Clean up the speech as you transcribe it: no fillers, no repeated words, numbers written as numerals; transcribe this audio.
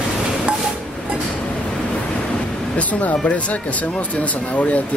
Es una bresa que hacemos, tiene zanahoria,